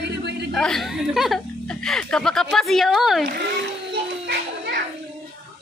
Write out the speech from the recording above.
Kapakapa siya oy.